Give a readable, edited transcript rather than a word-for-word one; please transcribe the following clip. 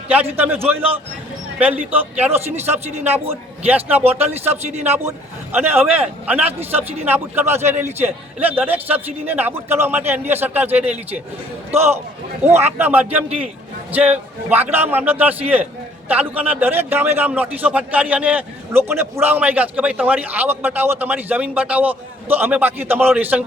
ત્યારથી તમે જોઈ લો, પહેલી તો કેરોસીનની સબસિડી નાબૂદ, ગેસના બોટલની સબસિડી નાબૂદ અને હવે અનાજની સબસિડી નાબૂદ કરવા જઈ રહેલી છે. એટલે દરેક સબસિડીને નાબૂદ કરવા માટે એનડીએ સરકાર જઈ રહેલી છે. તો હું આપના માધ્યમથી જે વાગરા મામલતદારશ્રીએ તાલુકાના દરેક ગામે ગામ નોટિસો ફટકારી અને લોકોને પુરાવા માંગ્યા છે કે ભાઈ, તમારી આવક બતાવો, તમારી જમીન બતાવો, તો અમે બાકી તમારો રેશન.